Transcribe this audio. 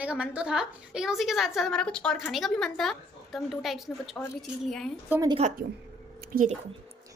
का मन तो था, लेकिन उसी के साथ साथ हमारा कुछ और खाने का भी मन था, तो हम दो टाइप्स में कुछ और भी चीज़ ले आए हैं। तो मैं दिखाती हूँ, ये देखो।